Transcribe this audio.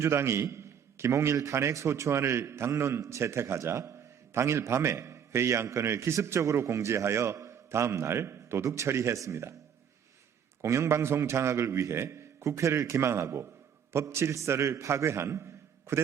민주당이 김홍일 탄핵소추안을 당론 채택하자 당일 밤에 회의 안건을 기습적으로 공지하여 다음 날 도둑 처리했습니다. 공영방송 장악을 위해 국회를 기망하고 법 질서를 파괴한.